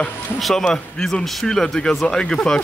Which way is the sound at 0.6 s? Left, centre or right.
Centre.